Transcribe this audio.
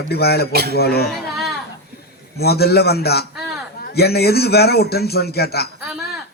எப்படி வாயில போட்டுக்குவாளோ? முதல்ல வந்தா என்னை எதுக்கு வேற விட்டேன்னு சொல்லி கேட்டா. ஆமா.